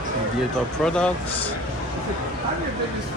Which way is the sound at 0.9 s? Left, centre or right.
Centre.